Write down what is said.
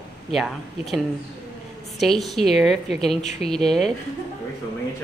Yeah, you can stay here if you're getting treated. Are we filming each